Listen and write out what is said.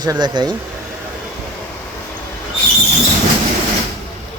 দেখাই।